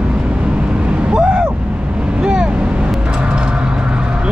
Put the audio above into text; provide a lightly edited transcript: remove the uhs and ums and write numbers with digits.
Woo! Yeah!